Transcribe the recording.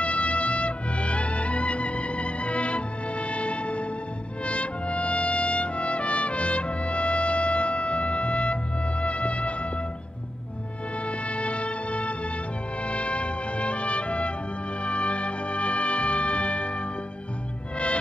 (no speech)